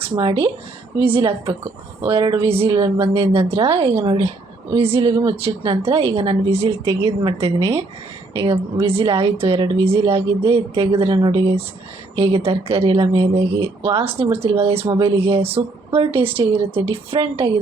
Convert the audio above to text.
ಮಾಡಿ ವಿಸಿಲ್ ಹಾಕಬೇಕು. ಎರಡು ವಿಸಿಲ್ ಬಂದಿದ ನಂತರ ಈಗ ನೋಡಿ, ವಿಸಿಲಿಗೆ ಮುಚ್ಚಿಟ್ಟ ನಂತರ ಈಗ ನಾನು ವಿಸಿಲ್ ತೆಗೆದು ಮಾಡ್ತಾಯಿದ್ದೀನಿ. ಈಗ ವಿಸಿಲ್ ಆಯಿತು, ಎರಡು ವಿಸಿಲ್ ಆಗಿದ್ದೆ. ಇದು ತೆಗೆದ್ರೆ ನೋಡಿ ಗೈಸ್, ಹೇಗೆ ತರಕಾರಿ ಎಲ್ಲ ಮೇಲೆ ವಾಸನೆ ಬರ್ತಿಲ್ವಾ ಗೈಸ್ ಮೊಬೈಲಿಗೆ? ಸೂಪರ್ ಟೇಸ್ಟಿಯಾಗಿರುತ್ತೆ, ಡಿಫ್ರೆಂಟಾಗಿದೆ.